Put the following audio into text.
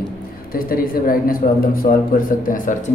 तो इस तरीके से brightness problem solve कर सकते हैं सर्चिंग।